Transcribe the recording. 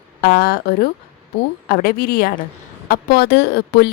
ആ ഒരു പൂ അവിടെ വിരിയാണ്. അപ്പോൾ അത്.